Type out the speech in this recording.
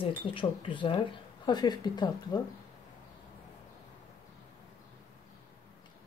Lezzetli, çok güzel. Hafif bir tatlı.